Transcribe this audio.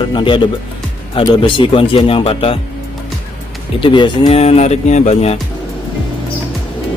Nanti ada besi kuncian yang patah. Itu biasanya nariknya banyak.